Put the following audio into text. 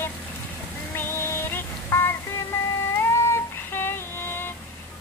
मेरी अज़मत है ये।